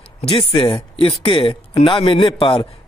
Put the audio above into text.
जिससे इसके न मिलने पर।